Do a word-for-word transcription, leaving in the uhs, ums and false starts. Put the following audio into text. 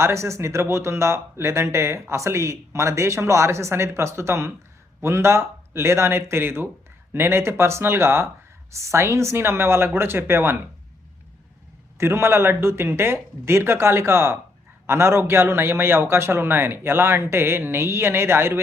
RSS నిద్రపోతుందా లేదంటే అసలు ఈ మన దేశంలో ఆర్ఎస్ఎస్ అనేది ప్రస్తుతం ఉందా లేదా అనేది తెలియదు. నేనైతే పర్సనల్గా సైన్స్ని నమ్మే వాళ్ళకు కూడా చెప్పేవాడిని, తిరుమల లడ్డు తింటే దీర్ఘకాలిక అనారోగ్యాలు నయమయ్యే అవకాశాలు ఉన్నాయని. ఎలా అంటే నెయ్యి అనేది ఆయుర్వేద.